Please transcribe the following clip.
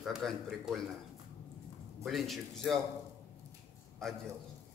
Какая-нибудь прикольная. Блинчик взял, одел.